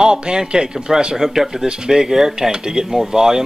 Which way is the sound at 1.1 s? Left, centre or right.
Centre.